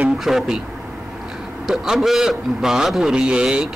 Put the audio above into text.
Entropy. तो अब बात हो रही है।